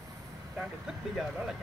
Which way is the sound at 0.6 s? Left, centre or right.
Centre.